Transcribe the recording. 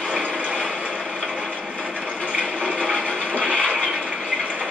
(no speech)